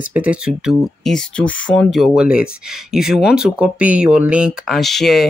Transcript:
Expected to do is to fund your wallet. If you want to copy your link and share.